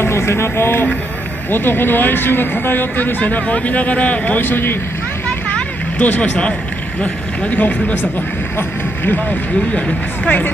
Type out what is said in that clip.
の背中を、男の哀愁が漂っている背中を見ながらご一緒に。どうしました？何か起こりましたか？あ、指やね。